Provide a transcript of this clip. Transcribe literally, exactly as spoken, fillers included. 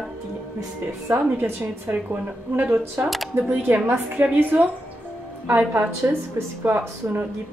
Di me stessa. Mi piace iniziare con una doccia, dopodiché maschera viso, eye patches, questi qua sono di.